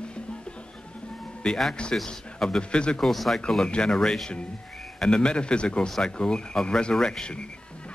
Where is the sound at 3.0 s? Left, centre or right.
Centre.